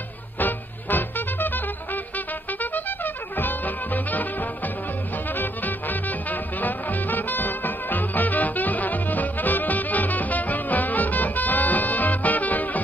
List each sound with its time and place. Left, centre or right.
0.4 s music: left